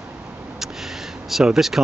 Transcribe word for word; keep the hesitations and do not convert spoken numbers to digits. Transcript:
So this car.